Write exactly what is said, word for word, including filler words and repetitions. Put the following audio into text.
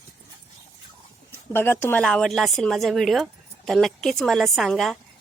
बघा, तुम्हाला आवडला असेल माझा व्हिडिओ तर नक्कीच मला सांगा.